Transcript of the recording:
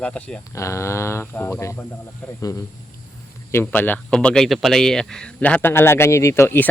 Gatas siya. Sa Ah, kumbaga. mga bandang alas 3. Yun pala. Kumbaga ito pala, lahat ng alaga niya dito, isa.